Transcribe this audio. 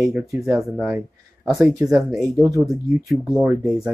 or 2009. I'll say 2008. Those were the YouTube glory days. I